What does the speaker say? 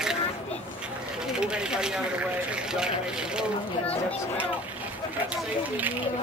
Don't move anybody out of the way. Don't make a move. It's detrimental to your safety.